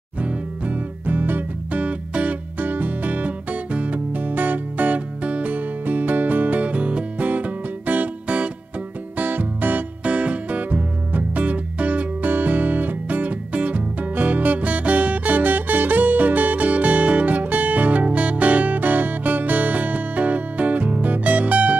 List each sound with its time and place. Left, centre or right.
0.2 s music: right
1.8 s music: right